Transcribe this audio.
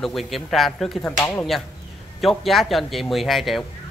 Được quyền kiểm tra trước khi thanh toán luôn nha. Chốt giá cho anh chị 12 triệu.